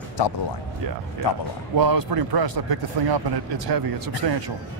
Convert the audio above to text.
Top of the line. Yeah. Top of the line. Well, I was pretty impressed. I picked the thing up and it's heavy, it's substantial.